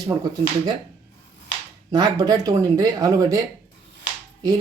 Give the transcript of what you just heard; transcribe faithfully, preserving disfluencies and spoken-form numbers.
ಮಾಡ್ಕೊತೀನಿ ರೀ. ಈಗ ನಾಲ್ಕು ಬಟಾಟೆ ತೊಗೊಂಡೀನಿ ರೀ, ಆಲೂಗಡ್ಡೆ. ಈ.